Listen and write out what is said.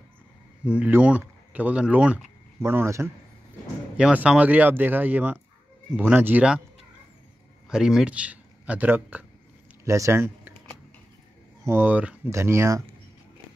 ल्यूण क्या बोलते हैं, लोण बनाना छन। ये मा सामग्री आप देखा, ये मा भुना जीरा, हरी मिर्च, अदरक, लहसुन और धनिया।